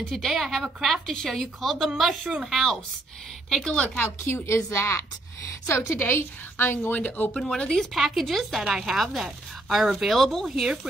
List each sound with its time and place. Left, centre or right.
0.1 s speech: centre
0.4 s speech: centre
1.0 s speech: centre
3.8 s speech: left
4.3 s a woman's voice: left
5.7 s a woman's voice: left
6.9 s speech: left
7.4 s speech: centre
7.9 s speech: centre
8.6 s speech: centre